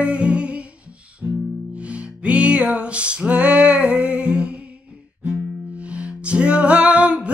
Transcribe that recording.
Be your slave till I'm